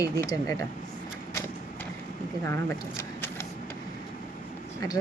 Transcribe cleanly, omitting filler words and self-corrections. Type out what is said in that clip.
എഴുതിയിട്ടുണ്ട് കേട്ടോ, എനിക്ക് കാണാൻ പറ്റും.